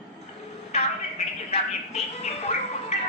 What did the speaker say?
താങ്കൾ വിളിക്കുന്ന വ്യക്തി ഇപ്പോൾ.